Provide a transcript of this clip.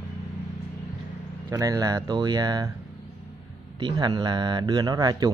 Cho nên là tôi tiến hành là đưa nó ra chuồng.